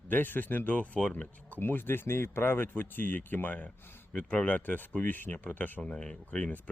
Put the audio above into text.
Десь щось недооформить, комусь десь не відправить в оті, які має відправляти сповіщення про те, що в неї українець.